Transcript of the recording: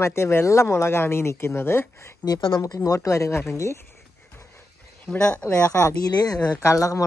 മറ്റേ വെള്ള മുളകാണ് ഈ നിൽക്കുന്നത്. ഇനിയിപ്പോൾ നമുക്ക് ഇങ്ങോട്ട് വരികയാണെങ്കിൽ ഇവിടെ വേറെ അടിയിൽ കളർ.